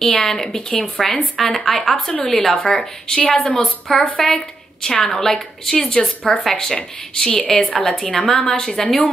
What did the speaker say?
and became friends, and I absolutely love her. She has the most perfect channel. Like, she's just perfection. She is a Latina mama. She's a new